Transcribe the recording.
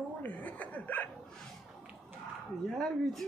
यार बीच।